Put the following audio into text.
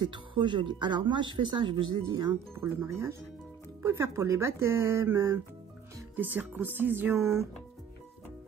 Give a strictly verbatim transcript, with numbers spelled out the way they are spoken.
C'est trop joli. Alors moi, je fais ça, je vous ai dit, hein, pour le mariage. Vous pouvez faire pour les baptêmes, les circoncisions.